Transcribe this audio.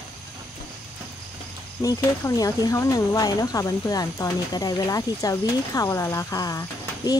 นี่คือข้าวเหนียวที่เฮานึ่งไว้เนาะค่ะเพื่อนๆ ตอนนี้ก็ได้เวลาที่จะวีข้าวแล้วล่ะค่ะ วี